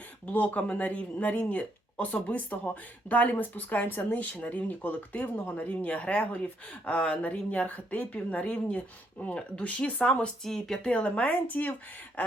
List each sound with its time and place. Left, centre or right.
0.3 s speech: left
10.4 s speech: centre
10.9 s speech: left